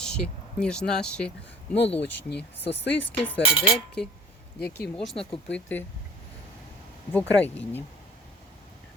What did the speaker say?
Ніж наші молочні сосиски, сердельки, які можна купити в Україні.